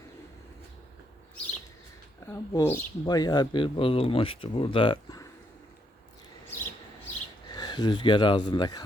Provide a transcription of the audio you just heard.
Bu bayağı bir bozulmuştu. Burada rüzgar ağzında.